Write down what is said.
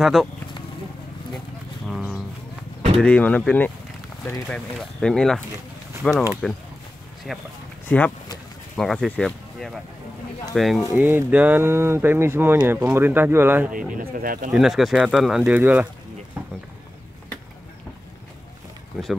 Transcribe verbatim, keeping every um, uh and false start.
Satu. Hmm. Dari mana Pin nih? Dari P M I, Pak. P M I lah. Apa nama Pin? Siap, Pak. Siap. Ya. Makasih siap. Iya, Pak. P M I dan P M I semuanya, pemerintah juga lah. Dari Dinas Kesehatan. Dinas Kesehatan andil juga lah. Iya. Oke. Bisa.